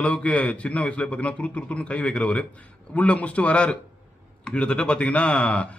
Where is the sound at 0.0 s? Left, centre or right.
Left.